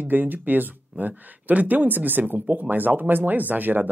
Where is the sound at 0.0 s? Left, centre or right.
Right.